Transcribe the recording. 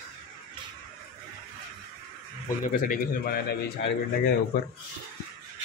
फूलों कैसे डेकोरेशन बनाया, अभी झाड़ वीड़ लगे हैं ऊपर।